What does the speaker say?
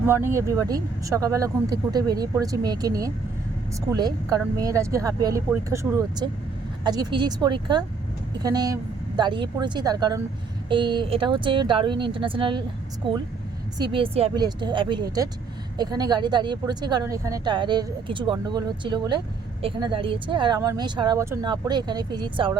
Morning everybody. সকালবেলা ঘুম থেকে উঠে বেরিয়ে পড়েছি মেয়েকে নিয়ে স্কুলে, কারণ মেয়ের আজকে হাফ ইয়ারলি পরীক্ষা শুরু হচ্ছে। আজকে ফিজিক্স পরীক্ষা। এখানে দাঁড়িয়ে পড়েছি তার কারণ এটা হচ্ছে Darwin international school, CBSE affiliated. এখানে গাড়ি দাঁড়িয়ে পড়েছে কারণ এখানে টায়ারের কিছু গণ্ডগোল হচ্ছিলো বলে এখানে দাঁড়িয়েছে। আর আমার মেয়ে সারা বছর না পড়ে এখানে ফিজিক্স আওড়া।